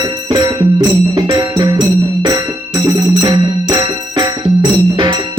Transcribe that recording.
(no speech)